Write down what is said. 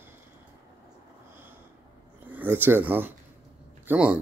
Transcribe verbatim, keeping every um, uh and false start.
That's it, huh? Come on.